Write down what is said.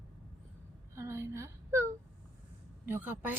อะไรนะ เดี๋ยวกลับไป